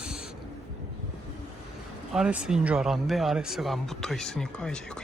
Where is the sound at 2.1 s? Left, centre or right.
Centre.